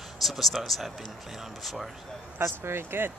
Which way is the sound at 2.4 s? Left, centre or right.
Right.